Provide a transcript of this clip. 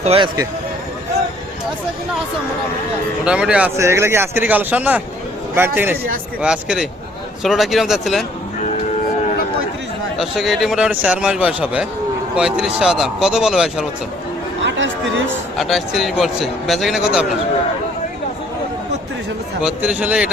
তো ভাই আজকে মোটামুটি আছে। এগুলো কি আজকেরই কালেকশন না বাড়ি থেকে নিয়েছি? ও, আজকেরই। ছোটোটা কিরকম যাচ্ছিলেন দর্শক? এটি মোটামুটি 4 মাস বয়স হবে, 35 টাকা দাম। কত বলো ভাই সর্বোচ্চ? 28-30। 28-30 বলছে। বেচা কিনা কত আপনার? 32 হলে। 32 হলে এটা।